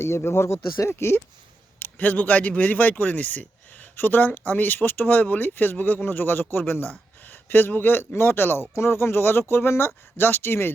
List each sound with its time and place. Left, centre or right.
0.0 s speech: left
1.8 s speech: left